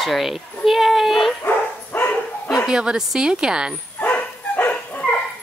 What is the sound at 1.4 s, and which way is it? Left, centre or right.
Bow-wow, left.